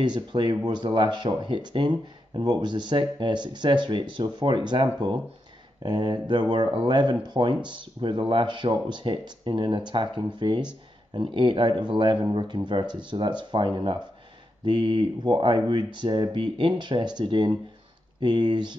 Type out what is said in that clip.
Phase of play was the last shot hit in, and what was the success rate? So for example, there were 11 points where the last shot was hit in an attacking phase, and 8 out of 11 were converted, so that's fine enough. What I would be interested in is